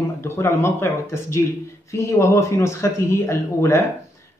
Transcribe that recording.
الدخول على الموقع والتسجيل فيه، وهو في نسخته الأولى.